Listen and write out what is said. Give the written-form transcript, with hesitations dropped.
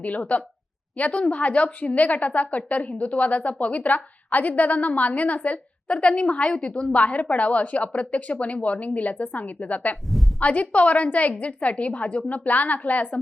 दिलं होतं. यातून भाजप शिंदे गटाचा कट्टर हिंदुत्ववादाचा पवित्रा अजितदादांना मान्य नसेल तर त्यांनी महायुतीतून बाहेर पडावं अशी अप्रत्यक्षपणे वॉर्निंग दिल्याचं सांगितलं जात आहे. अजित पवारांच्या एक्झिटसाठी भाजपनं प्लॅन आखलाय असं.